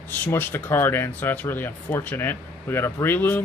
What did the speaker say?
Smushed the card in, so that's really unfortunate. We got a Breloom,